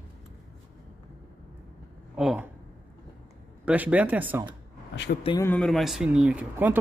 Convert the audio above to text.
Ó, preste bem atenção. Acho que eu tenho um número mais fininho aqui. Ó. Quanto